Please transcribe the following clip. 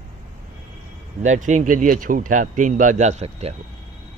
Latrine के लिए छूट है, आप 3 बार जा सकते हो।